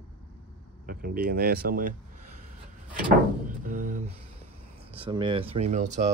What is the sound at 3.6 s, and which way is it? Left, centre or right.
Speech, right.